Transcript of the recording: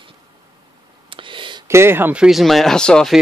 Okay, I'm freezing my ass off here.